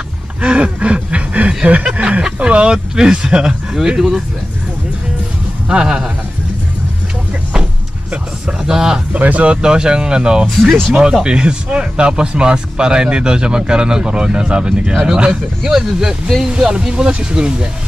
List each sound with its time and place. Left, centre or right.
0.4 s a sound: right
3.2 s speech: right
5.7 s speech: centre
8.6 s speech: centre
9.1 s speech: right
9.6 s speech: centre
10.6 s speech: centre
11.2 s speech: right
15.6 s speech: centre
16.5 s speech: right